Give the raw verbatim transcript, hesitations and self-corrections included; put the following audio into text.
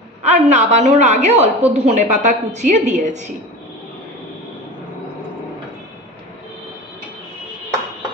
আর নাবানোর আগে অল্প ধনে পাতা কুচিয়ে দিয়েছি।